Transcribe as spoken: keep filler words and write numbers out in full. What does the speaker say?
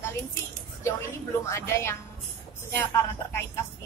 Sih sejauh ini belum ada yang maksudnya karena terkait kasus.